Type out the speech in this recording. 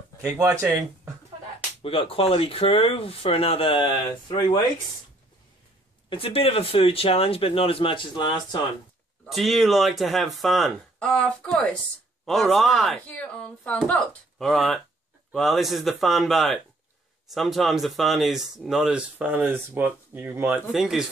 Keep watching. We got quality crew for another 3 weeks. It's a bit of a food challenge, but not as much as last time. Do you like to have fun? Of course. All right. Here on Fun Boat. All right. Well, this is the fun boat. Sometimes the fun is not as fun as what you might think is.